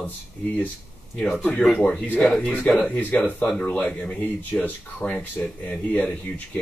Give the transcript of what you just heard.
He is, you know, to your point, he's got a thunder leg. I mean, he just cranks it, and he had a huge game.